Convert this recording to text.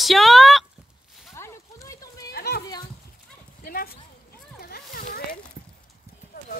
Ah, le chrono est tombé. Les mains.